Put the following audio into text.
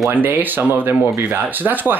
One day, some of them will be valuable. So that's what